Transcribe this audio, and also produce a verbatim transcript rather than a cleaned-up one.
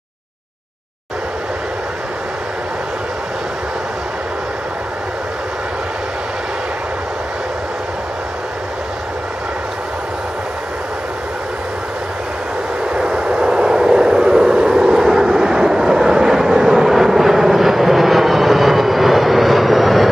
(no speech)